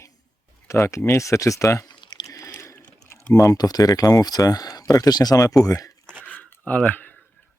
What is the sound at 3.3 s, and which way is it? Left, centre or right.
Speech, left.